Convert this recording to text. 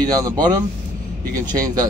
Down the bottom, you can change that.